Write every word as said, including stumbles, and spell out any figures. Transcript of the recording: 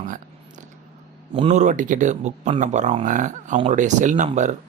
முந்நூறுரூவா ticket book பண்ண போகிறவங்க அவங்களுடைய செல் நம்பர்.